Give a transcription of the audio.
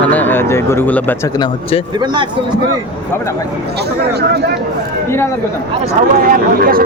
এখানে যে গরুগুলো বেচা কেনা হচ্ছে। দিবেন না 41 করে? হবে না ভাই, 3000।